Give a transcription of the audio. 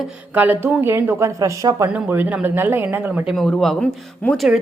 காலை தூங்கி எழுந்து உட்காந்து ஃப்ரெஷ்ஷாக பண்ணும்பொழுது நம்மளுக்கு நல்ல எண்ணங்கள் மட்டுமே உருவாகும். மூச்சு.